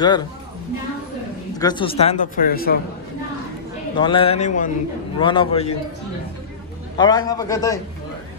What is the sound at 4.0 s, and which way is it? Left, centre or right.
A man's voice, centre.